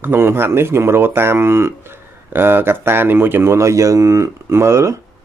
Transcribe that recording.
ក្នុងលំហាត់នេះខ្ញុំរកតាមកត្តានីមួយចំនួនឲ្យយើងមើល។